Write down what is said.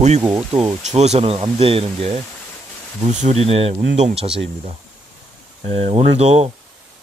보이고 또 주어서는 안 되는 게 무술인의 운동 자세입니다. 오늘도.